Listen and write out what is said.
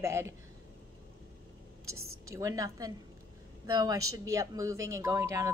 Bed, just doing nothing. Though I should be up moving and going down to